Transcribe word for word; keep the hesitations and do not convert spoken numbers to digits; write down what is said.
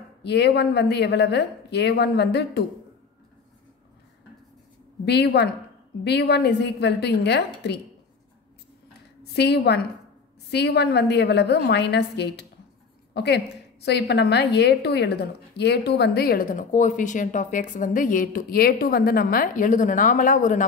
ஏ one வந்து எவ்வளவு? ஏ one வந்து two. B one B one is equal to இங்கே three. C one C one வந்து எவ்வளவு? Minus eight. Okay, so இப்போ நம்ம ஏ டூ எழுதணும். ஏ டூ வந்து எழுதணும். Coefficient of X வந்து ஏ டூ. ஏ டூ வந்து நம்ம எழுதணும். நார்மலாக ஒரு.